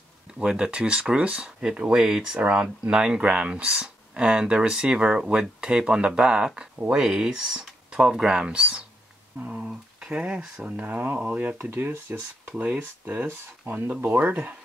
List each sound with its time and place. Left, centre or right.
0.3 s speech: centre
9.7 s speech: centre
11.6 s speech: right